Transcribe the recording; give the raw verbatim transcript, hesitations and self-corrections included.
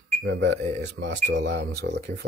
Remember, it is master alarms we're looking for.